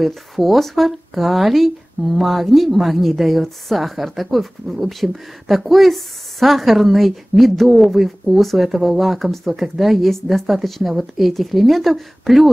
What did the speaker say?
Фосфор, калий, магний. Магний дает сахар. Такой, в общем, такой сахарный медовый вкус у этого лакомства, когда есть достаточно вот этих элементов. Плюс